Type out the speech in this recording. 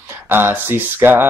I see skies.